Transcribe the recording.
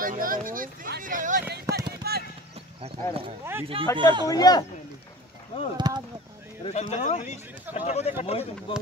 खट्टर तू ही है।